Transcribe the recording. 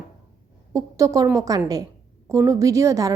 উক্ত কর্মকাণ্ডে কোনো ভিডিও ধারণ।